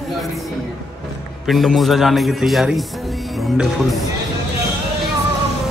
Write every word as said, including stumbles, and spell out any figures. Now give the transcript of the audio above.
पिंड मूसा जाने की तैयारी, लौंडे फुल।